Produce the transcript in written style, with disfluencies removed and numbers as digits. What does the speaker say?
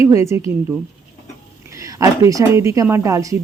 হয়েছে কিন্তু। আর প্রেশার এদিকে আমার ডাল সিদ্ধ।